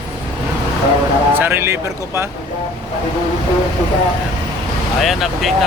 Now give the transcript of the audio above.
Sa reliever ko pa. Ayan, update.